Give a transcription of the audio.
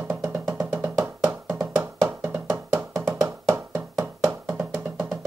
(no speech)